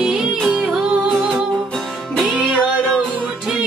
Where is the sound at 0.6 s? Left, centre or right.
Centre.